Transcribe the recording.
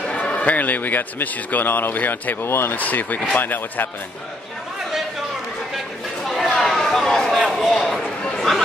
Apparently we got some issues going on over here on table one. Let's see if we can find out what's happening. My left arm is affecting this whole body to come off that wall.